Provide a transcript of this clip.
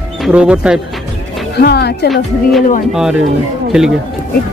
Robot type. हाँ चलो real one. हाँ रियल है, चल गया।